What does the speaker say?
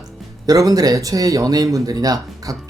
여러분들의 최애 연예인분들이나 각